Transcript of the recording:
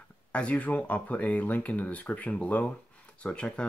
As usual, I'll put a link in the description below, so check that